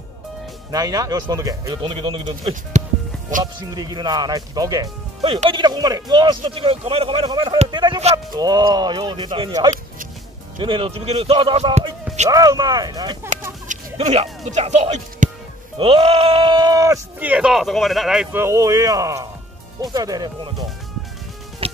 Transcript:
ないな。よし、飛んどけ。飛んどけ、飛んどけ、飛んどけ。コラプシングできるな。ナイスキーパー、オッケー。はい、入ってきた、ここまで。よし、どっち行く。構えろ、構えろ、構えろ。手大丈夫か。おー、よう出た。はい。手のひらどっち向ける。そうそうそう。はい。あー、うまい。手のひら、どっちや。そう、はい。おーし、次へ、そう、そこまでな。ナイス。おー、ええやん。オフサイドやね、ここの人。